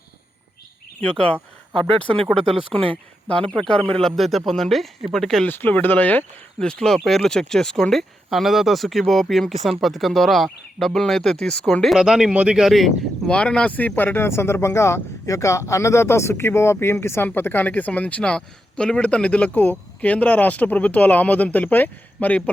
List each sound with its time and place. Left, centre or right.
1.0 s speech: centre
5.5 s speech: left
6.6 s speech: centre
11.9 s speech: centre
13.2 s speech: centre